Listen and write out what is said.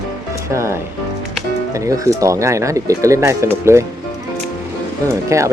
ใช่ อันนี้ก็คือต่อง่ายนะ เด็กๆก็เล่นได้สนุกเลย เออแค่เอาไป